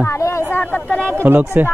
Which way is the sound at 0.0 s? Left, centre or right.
Left.